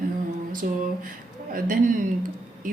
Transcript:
So then.